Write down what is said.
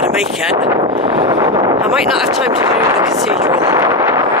To make it. I might not have time to do the cathedral.